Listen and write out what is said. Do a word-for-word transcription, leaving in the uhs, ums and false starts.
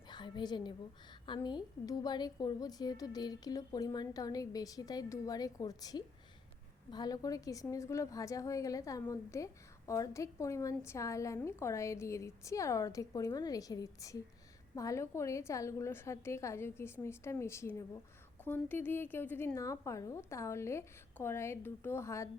ভেজে নেব। আমি দুবারে করব, যেহেতু দেড় কিলো পরিমাণটা অনেক বেশি তাই দুবারে করছি। ভালো করে কিশমিশগুলো ভাজা হয়ে গেলে তার মধ্যে অর্ধেক পরিমাণ চাল আমি কড়াইয়ে দিয়ে দিচ্ছি আর অর্ধেক পরিমাণ রেখে দিচ্ছি। ভালো করে চালগুলোর সাথে কাজু কিশমিশটা মিশিয়ে নেব। খুন্তি দিয়ে কেউ যদি না পারো তাহলে কড়াইয়ে দুটো হাত।